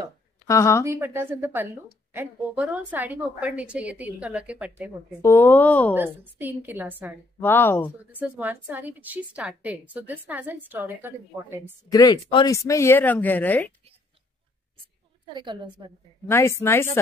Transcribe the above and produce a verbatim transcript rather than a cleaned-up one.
हाँ हाँ Three pattas in the pallu and overall sari में ऊपर नीचे ये तीन कलर के पट्टे होते हैं। ओ. This is तीन किला sari. Wow. So this is one sari which she started. So this has a historical importance. Great, और इसमें ये रंग है, राइट? बहुत सारे कलर्स बनते हैं. Nice nice.